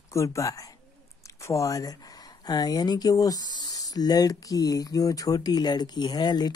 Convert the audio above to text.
goodbye father. हाँ, यानी कि वो लड़की, जो छोटी लड़की है।